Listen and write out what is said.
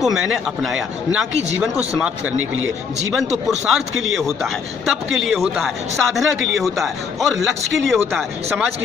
को मैंने अपनाया, ना कि जीवन को समाप्त करने के लिए। जीवन तो पुरुषार्थ के लिए होता है, तप के लिए होता है, साधना के लिए होता है और लक्ष्य के लिए होता है। समाज की।